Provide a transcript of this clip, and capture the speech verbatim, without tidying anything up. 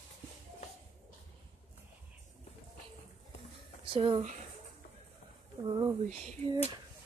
So, we're over here.